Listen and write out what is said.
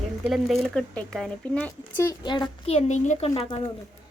ഇതിലെന്തെങ്കിലുമൊക്കെ ഇട്ടേക്കാൻ. പിന്നെ ഇച്ച് ഇടയ്ക്ക് എന്തെങ്കിലുമൊക്കെ ഉണ്ടാക്കാൻ തോന്നും.